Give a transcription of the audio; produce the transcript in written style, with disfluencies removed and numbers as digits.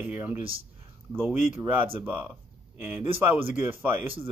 Here, I'm just Loik Radzhabov. And this fight was a good fight. This was